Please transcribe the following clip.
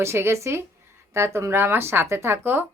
বসে গেছি, তা তোমরা আমার সাথে থাকো।